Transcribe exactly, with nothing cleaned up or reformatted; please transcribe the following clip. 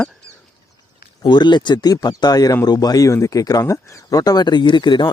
ஒரு லட்சத்தி பத்தாயிரம் ரூபாய் வந்து கேட்குறாங்க. ரொட்டவேட்டர் இருக்கிற இடம்.